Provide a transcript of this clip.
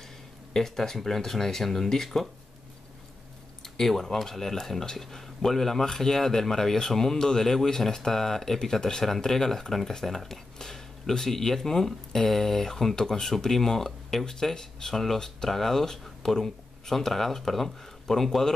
Esta simplemente es una edición de un disco. Y bueno, vamos a leer la sinopsis. Vuelve la magia del maravilloso mundo de Lewis en esta épica tercera entrega, Las Crónicas de Narnia. Lucy y Edmund, junto con su primo Eustace, son tragados por un cuadro.